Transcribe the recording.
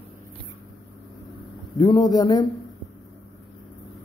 Do you know their name?